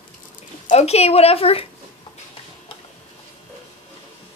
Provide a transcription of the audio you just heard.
Okay, whatever.